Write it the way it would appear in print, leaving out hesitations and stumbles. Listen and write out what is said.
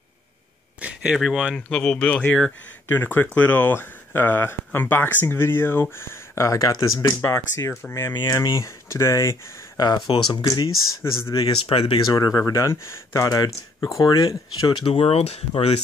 Hey everyone, Lovable Bill here, doing a quick little unboxing video. I got this big box here from AmiAmi today, full of some goodies. This is the biggest, probably the biggest order I've ever done. Thought I'd record it, show it to the world, or at least